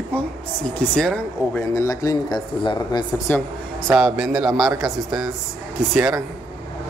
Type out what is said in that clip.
Si quisieran, o venden la clínica. Esto es la recepción. O sea, vende la marca si ustedes quisieran.